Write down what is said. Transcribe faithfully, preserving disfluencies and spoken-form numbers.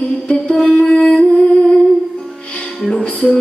Pe pământ, luxul.